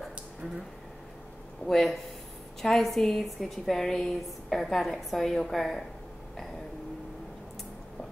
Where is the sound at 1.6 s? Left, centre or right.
Centre.